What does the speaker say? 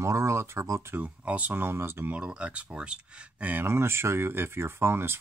Motorola Turbo 2, also known as the Moto XForce, and I'm going to show you if your phone is